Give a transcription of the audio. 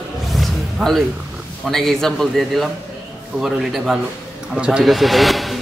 ভালোই, অনেক এক্সাম্পল দিয়ে দিলাম, ওভারঅল এটা ভালো। আচ্ছা ঠিক আছে ভাই।